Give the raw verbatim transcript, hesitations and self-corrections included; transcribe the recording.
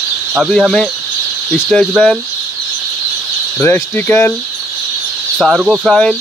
अभी हमें स्टेजबेल, रेस्टिकल, सार्गोफ्राइल।